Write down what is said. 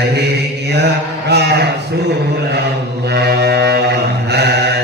Ya Rasulullah.